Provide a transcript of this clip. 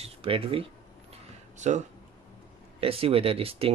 Battery. So let's see whether this thing